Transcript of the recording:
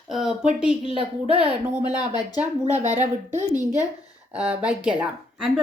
பெட்டிக்குள்ள கூட நார்மலாக வச்சா முளை வர விட்டு நீங்கள் வைக்கலாம்.